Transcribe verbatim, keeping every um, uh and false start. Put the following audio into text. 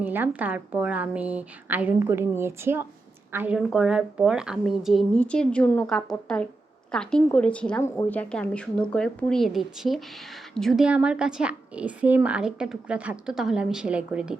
নিলাম, তারপর আমি আয়রন করে নিয়েছি। আয়রন করার পর আমি যে নিচের জন্য কাপড়টা কাটিং করেছিলাম ওইটাকে আমি সুন্দর করে পুড়িয়ে দিচ্ছি। যদি আমার কাছে সেম আরেকটা টুকরা থাকতো তাহলে আমি সেলাই করে দিতাম।